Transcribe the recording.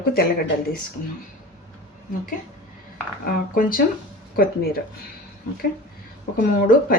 తెల్లగడ్డలు తీసుకున్నాం. ఓకే, కొంచెం కొత్తిమీర. ఓకే, ఒక 3.